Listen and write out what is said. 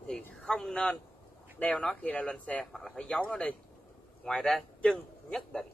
Thì không nên đeo nó khi leo lên xe hoặc là phải giấu nó đi. Ngoài ra chân nhất định.